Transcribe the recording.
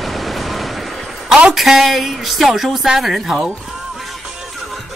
OK，笑收3个人头。